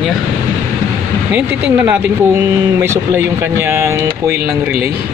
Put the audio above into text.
Niya. Ngayon titingnan natin kung may supply yung kanyang coil ng relay.